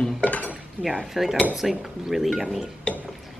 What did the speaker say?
Yeah, I feel like that's like really yummy.